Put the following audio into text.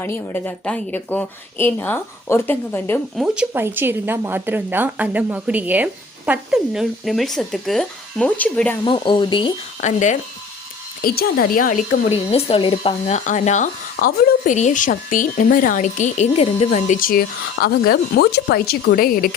ராணியோடதாக தான் இருக்கும். ஏன்னா ஒருத்தங்க வந்து மூச்சு பயிற்சி இருந்தால் மாத்திரம்தான் அந்த மகுடியை 10 நிமிஷத்துக்கு மூச்சு விடாமல் ஓதி அந்த இச்சாதாரியாக அழிக்க முடியும்னு சொல்லியிருப்பாங்க. ஆனால் அவ்வளோ பெரிய சக்தி நம்ம ராணிக்கு எங்கேருந்து வந்துச்சு? அவங்க மூச்சு பயிற்சி கூட எடுக்க.